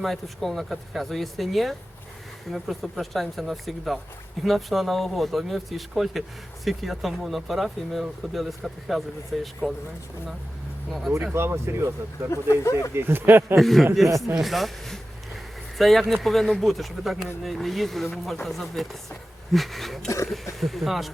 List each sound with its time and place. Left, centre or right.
0.0 s speech: centre
11.3 s speech: right
11.8 s speech: right
12.3 s speech: left
13.0 s speech: right
13.6 s speech: centre